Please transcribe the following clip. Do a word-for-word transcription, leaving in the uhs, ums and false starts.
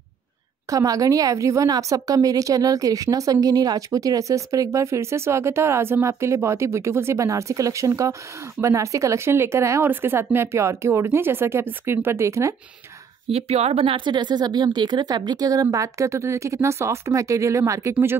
खमागणी everyone, आप सबका मेरे चैनल कृष्णा संगिनी राजपूती ड्रेसेस पर एक बार फिर से स्वागत है। और आज हम आपके लिए बहुत ही ब्यूटीफुल सी बनारसी कलेक्शन का बनारसी कलेक्शन लेकर आए हैं और उसके साथ में प्योर की ओढ़नी, जैसा कि आप स्क्रीन पर देख रहे हैं। ये प्योर बनारसी ड्रेसेस अभी हम देख रहे हैं। फैब्रिक की अगर हम बात करते हैं तो देखिए कितना सॉफ्ट मटेरियल है। मार्केट में जो।